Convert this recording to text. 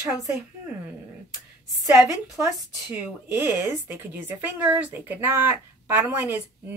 Child would say, 7 plus 2 is, they could use their fingers, they could not. Bottom line is,